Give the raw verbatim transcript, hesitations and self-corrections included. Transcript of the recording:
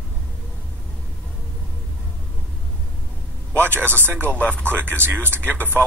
Watch as a single left click is used to give the following.